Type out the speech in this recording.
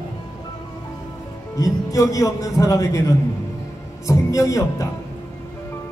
인격이 없는 사람에게는 생명이 없다.